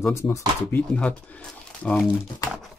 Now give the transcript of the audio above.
Sonst noch so zu bieten hat.